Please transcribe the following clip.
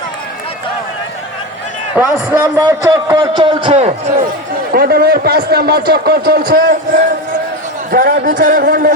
5 number চক্কর চলছে, কদমের 5 নাম্বার চক্কর চলছে। যারা বিচারক মন্ডলী।